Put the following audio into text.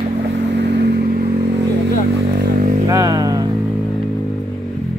Nah.